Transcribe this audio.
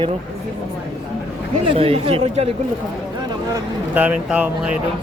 Sa Egypt. Ang daming tao, mga idol.